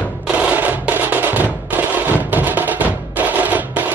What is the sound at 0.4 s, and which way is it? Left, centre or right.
Music, centre.